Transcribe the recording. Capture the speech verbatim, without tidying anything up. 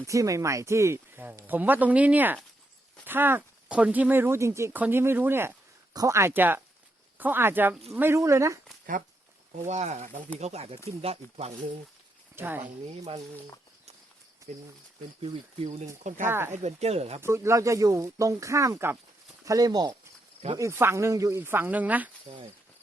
ที่ใหม่ ๆ ที่ ใช่ ผมว่าตรงนี้เนี่ย ถ้าคนที่ไม่รู้จริง ๆ คนที่ไม่รู้เนี่ยเขาอาจจะเขาอาจจะไม่รู้เลยนะ ครับ เพราะว่าบางทีเขาก็อาจจะขึ้นได้อีกฝั่งหนึ่งแต่ ใช่ ฝั่งนี้มันเป็นเป็น feel อีก feel หนึ่งค่อนข้างจะ adventure ครับ เราจะอยู่ตรงข้ามกับทะเลหมอก ครับ อยู่อีกฝั่งหนึ่งอยู่อีกฝั่งหนึ่งนะ ใช่